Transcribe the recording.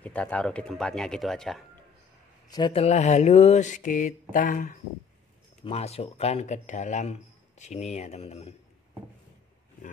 Kita taruh di tempatnya gitu aja. Setelah halus kita masukkan ke dalam sini ya teman-teman.